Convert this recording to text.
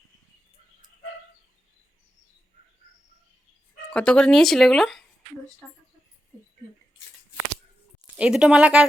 কত করে নিয়েছিল এগুলো? 10 টাকা। এই দুটো মালা কার?